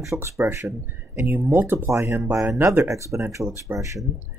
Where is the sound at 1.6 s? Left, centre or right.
Right.